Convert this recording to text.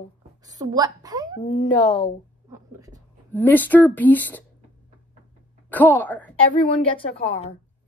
Sweatpants? No. Mr. Beast car. Everyone gets a car.